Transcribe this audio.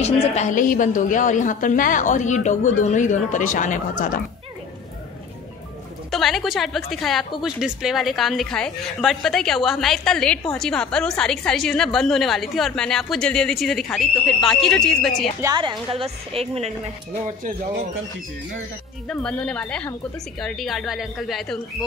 से पहले ही बंद हो गया और यहाँ पर मैं और ये डॉगो दोनों ही दोनों परेशान हैं बहुत ज़्यादा। तो मैंने कुछ आर्टवर्क्स दिखाए आपको, कुछ डिस्प्ले वाले काम दिखाए, बट पता है क्या हुआ, मैं इतना लेट पहुंची वहाँ पर, वो सारी की सारी चीज़ ना बंद होने वाली थी और मैंने आपको जल्दी जल्दी चीज़ें दिखा दी। तो फिर बाकी जो चीज़ बची है, जा रहे हैं अंकल बस 1 मिनट में। चलो बच्चे जाओ, कल कीजिए ना बेटा। एकदम बंद होने वाला है। हमको तो सिक्योरिटी गार्ड वाले अंकल भी आए थे, वो।